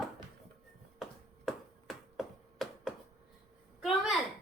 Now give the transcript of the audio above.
그러면.